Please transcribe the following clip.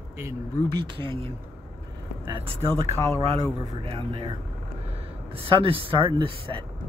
In Ruby Canyon. That's still the Colorado River down there. The sun is starting to set.